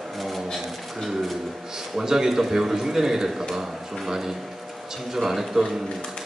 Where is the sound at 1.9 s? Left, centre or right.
Centre.